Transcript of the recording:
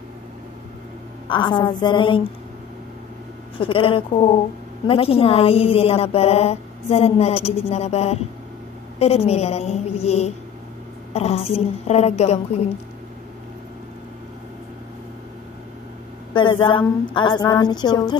አሳዘነኝ። ፍቅር እኮ መኪና ይይዝ የነበረ ዘናጭ ልጅ ነበር። እድሜ ለኔ ብዬ ራሴን ረገምኩኝ። በዛም አጽናንቼው።